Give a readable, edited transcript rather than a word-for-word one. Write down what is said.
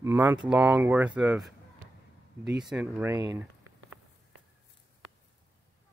Month-long worth of decent rain.